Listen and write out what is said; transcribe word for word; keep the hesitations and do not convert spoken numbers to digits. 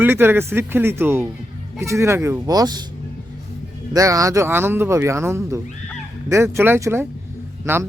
বললি তো এর আগে স্লিপ খেলি তো কিছুদিন আগেও। বস, দেখ আজও আনন্দ পাবি, আনন্দ। দে, চলাই চলাই নাম।